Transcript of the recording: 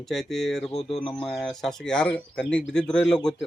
ಪಂಚಾಯತಿ ಇರ್ಬೋದು, ನಮ್ಮ ಶಾಸಕ ಯಾರು ಕಣ್ಣಿಗೆ ಬಿದ್ದಿದ್ರೋ ಇಲ್ಲೋ ಗೊತ್ತಿಲ್ಲ.